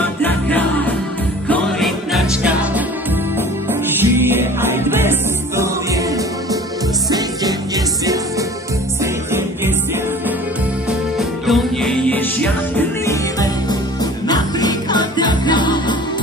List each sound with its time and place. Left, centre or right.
0.2 s music: centre
4.0 s music: centre
10.9 s music: centre